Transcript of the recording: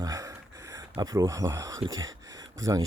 앞으로 그렇게 부상이.